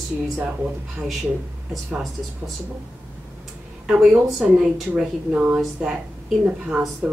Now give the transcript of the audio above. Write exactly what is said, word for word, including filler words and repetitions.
User or the patient as fast as possible. And we also need to recognise that in the past the